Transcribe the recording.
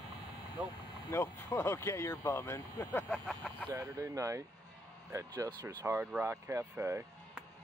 Nope. Nope. Okay, you're bumming. Saturday night at Jester's Hard Rock Cafe.